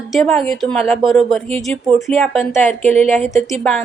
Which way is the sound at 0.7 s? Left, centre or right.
Right.